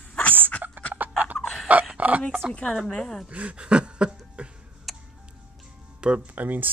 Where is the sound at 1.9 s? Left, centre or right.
Right.